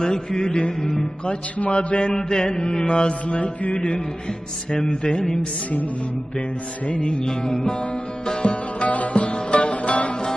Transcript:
Gülüm, kaçma benden nazlı gülüm, sen benimsin ben seninim.